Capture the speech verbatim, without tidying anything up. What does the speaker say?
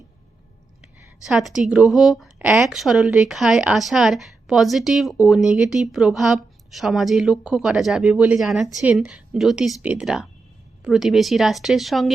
সাতটি গ্রহ এক সরলরেখায় আসার পজিটিভ ও নেগেটিভ প্রভাব সমাজে লক্ষ্য করা যাবে বলে জানাচ্ছেন জ্যোতিষবিদরা। প্রতিবেশী রাষ্ট্রের সঙ্গে।